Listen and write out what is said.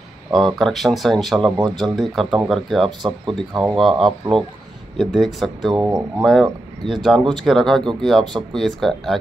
Correction है, इंशाल्लाह बहुत जल्दी ख़त्म करके आप सबको दिखाऊंगा। आप लोग ये देख सकते हो, मैं ये जानबूझ के रखा क्योंकि आप सबको ये इसका।